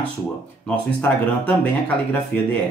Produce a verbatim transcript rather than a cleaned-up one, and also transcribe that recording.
A sua. Nosso Instagram também é Caligrafia D R.